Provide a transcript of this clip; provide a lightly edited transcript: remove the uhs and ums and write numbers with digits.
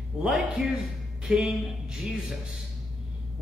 Like his King Jesus.